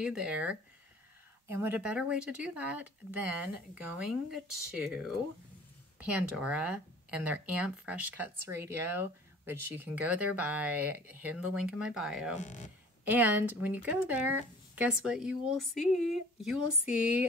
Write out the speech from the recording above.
There. And what a better way to do that than going to Pandora and their Amp Freshcuts Radio, which you can go there by hitting the link in my bio. And when you go there, guess what you will see? You will see